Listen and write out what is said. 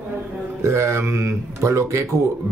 Pa loke ku.